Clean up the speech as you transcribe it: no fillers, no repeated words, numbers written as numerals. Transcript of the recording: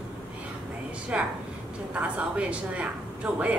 哎呀，没事儿，这打扫卫生呀，这我也。